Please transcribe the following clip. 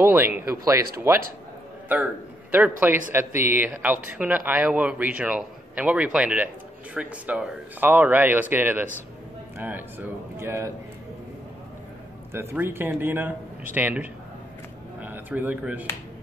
Bowling, who placed what? Third. Third place at the Altoona, Iowa Regional. And what were you playing today? Trickstars. Alrighty, let's get into this. Alright, so we got the 3 Candina. Your standard. 3 Licorice.